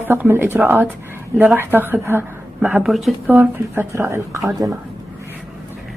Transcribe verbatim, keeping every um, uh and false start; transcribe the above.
واثق من الإجراءات اللي راح تاخذها مع برج الثور في الفترة القادمة.